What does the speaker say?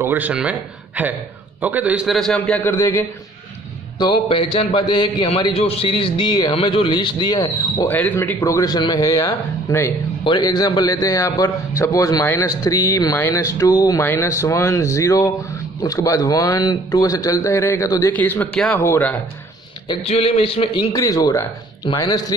Progression में है। Okay, तो इस तरह से हम क्या कर देंगे, तो पहचान पाते हैं कि हमारी जो सीरीज दी है, हमें जो लिस्ट दिया है वो एरिथमेटिक प्रोग्रेशन में है या नहीं। और एक एग्जांपल लेते हैं यहाँ पर, सपोज -3 -2 -1 0, उसके बाद 1 2 ऐसे चलता ही रहेगा। तो देखिए इसमें क्या हो रहा है, एक्चुअली में इसमें इंक्रीज हो रहा है। -3।